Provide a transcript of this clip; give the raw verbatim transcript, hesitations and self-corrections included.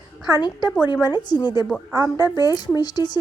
খানিকটা পরিমাণে চিনি দেব। আমটা বেশ মিষ্টি ছিল।